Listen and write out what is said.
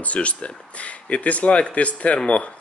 System. It is like this thermo.